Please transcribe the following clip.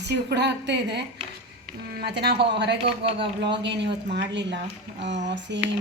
ಹಸಿವು ಕೂಡ ಆಗ್ತಾ ಇದೆ. ಮತ್ತು ನಾವು ಹೊರಗೆ ಹೋಗುವಾಗ ವ್ಲಾಗ್ ಏನು ಇವತ್ತು ಮಾಡಲಿಲ್ಲ. ಸೇಮ್.